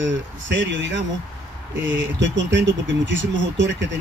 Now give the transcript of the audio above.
Serio, digamos. Estoy contento porque muchísimos autores que tenían